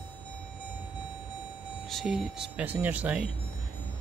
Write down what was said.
See, passenger side.